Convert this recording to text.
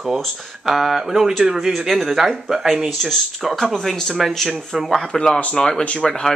Course. We normally do the reviews at the end of the day, but Amy's just got a couple of things to mention from what happened last night when she went home.